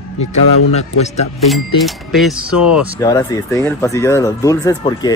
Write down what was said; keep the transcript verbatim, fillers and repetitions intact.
Y cada una cuesta veinte pesos. Y ahora sí, estoy en el pasillo de los dulces porque